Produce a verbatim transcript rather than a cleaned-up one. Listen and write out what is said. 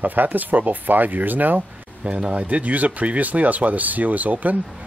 I've had this for about five years now, and I did use it previously. That's why the seal is open.